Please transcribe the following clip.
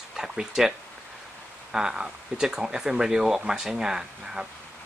Tag Widget ของ FM Radio ออกมาใช้งานนะครับ